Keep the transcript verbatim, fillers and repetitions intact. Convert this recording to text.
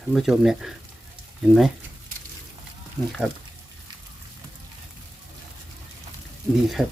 ท่านผู้ชมเนี่ย เห็นไหม นี่ครับ นี่ครับ